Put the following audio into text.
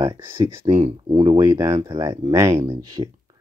Like 16, all the way down to like 9 and shit.